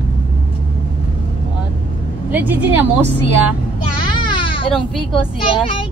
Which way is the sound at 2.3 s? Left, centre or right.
Centre.